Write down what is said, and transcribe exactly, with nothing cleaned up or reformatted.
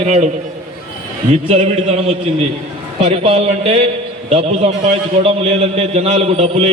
నాడు విచ్చలవిడితనం వచ్చింది. పరిపాలన అంటే డబ్బు సంపాదించుకోవడం, లేదంటే జనాలకు డబ్బులు.